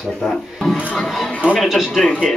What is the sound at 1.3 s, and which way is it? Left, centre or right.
Speech, centre.